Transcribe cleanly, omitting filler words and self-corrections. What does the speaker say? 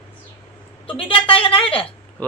तू विदेश तय नहीं रे?